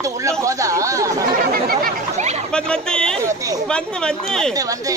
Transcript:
உள்ள போதா? வந்து வந்து வந்து வந்து வந்து.